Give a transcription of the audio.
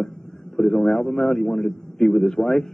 put his own album out. He wanted to be with his wife.